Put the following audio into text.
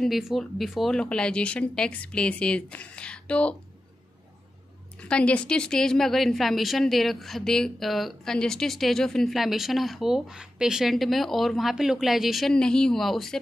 Before localization takes places. तो congestive stage में अगर inflammation congestive stage of inflammation हो पेशेंट में और वहाँ पे लोकलाइजेशन नहीं हुआ, उससे।